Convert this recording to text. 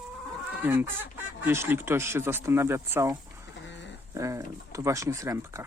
Więc jeśli ktoś się zastanawia co, to właśnie zrębka.